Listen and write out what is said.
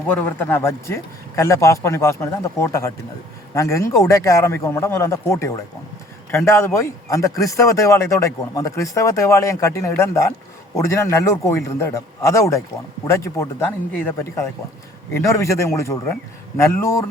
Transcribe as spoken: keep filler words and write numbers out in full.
ஒவ்வொருத்தனை வச்சு கல்லை பாஸ் பண்ணி பாஸ் பண்ணி தான் அந்த கோட்டை கட்டினது. நாங்கள் எங்கே உடைக்க ஆரம்பிக்கணும் முதல்ல அந்த கோட்டையை உடைக்கணும். ரெண்டாவது போய் அந்த கிறிஸ்தவ தேவாலயத்தை உடைக்கணும். அந்த கிறிஸ்தவ தேவாலயம் கட்டின இடம் தான் ஒரிஜினல் நல்லூர் கோயில் இருந்த இடம். அதை உடைக்கணும். உடைச்சி போட்டு தான் இங்கே இதை பற்றி கதைக்கணும். இன்னொரு விஷயத்தை உங்களுக்கு சொல்கிறேன். நல்லூர்.